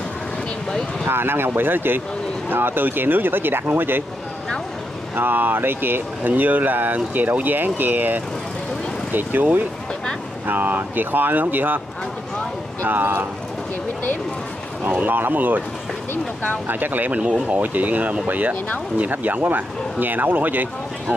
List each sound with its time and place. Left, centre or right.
1.0 s speech: right
5.1 s speech: right
12.8 s speech: right
14.9 s speech: right
16.6 s speech: right